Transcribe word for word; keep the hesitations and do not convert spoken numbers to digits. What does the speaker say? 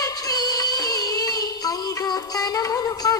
లక్ష్మి. ఐదో తనమును.